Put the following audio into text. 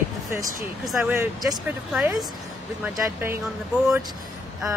The first year, because they were desperate of players, with my dad being on the board.